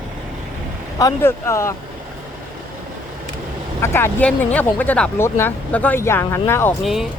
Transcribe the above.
ตอนดึก อากาศเย็นอย่างเงี้ยผมก็จะดับรถนะ แล้วก็อีกอย่างหันหน้าออกนี้